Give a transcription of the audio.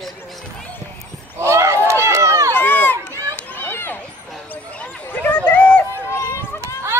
Okay. You got this!